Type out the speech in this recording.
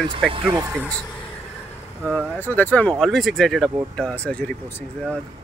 Spectrum of things. So that's why I'm always excited about surgery postings.